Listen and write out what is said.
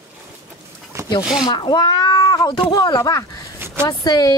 有货吗？哇，好多货，老爸！哇塞。